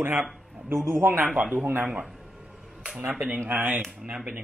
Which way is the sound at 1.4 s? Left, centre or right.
Right.